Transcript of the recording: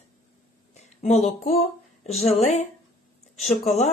Молоко, желе, шоколад.